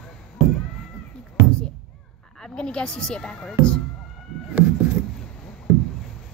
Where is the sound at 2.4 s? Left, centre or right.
Centre.